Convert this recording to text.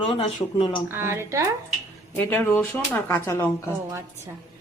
আর শুকনো লঙ্কা। আর এটা? এটা রসুন আর কাঁচা লঙ্কা। ও আচ্ছা।